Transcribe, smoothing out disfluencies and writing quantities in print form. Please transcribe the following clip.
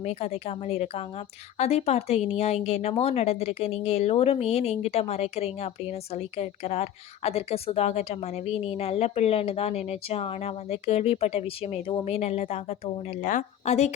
கதைக்காமல் இருக்காங்க. அதை பார்த்த இனியா, இங்கே என்னமோ நடந்திருக்கு, நீங்கள் எல்லோரும் ஏன் என்கிட்ட மறைக்கிறீங்க அப்படின்னு சொல்லி கேட்கிறார். அதற்கு சுதாகர்ற மனைவி, நீ நல்ல பிள்ளைன்னு தான் நினைச்சேன், ஆனால் வந்து கேள்விப்பட்ட விஷயம் எதுவுமே நல்லதாக தோணலை. அதை